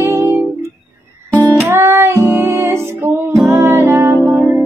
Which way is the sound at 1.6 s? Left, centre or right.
Right.